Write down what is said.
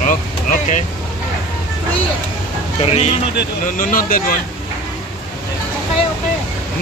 Okay. Curry. No, not that one. Okay.